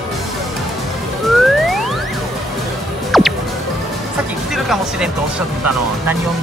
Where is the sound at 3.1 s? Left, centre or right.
Centre.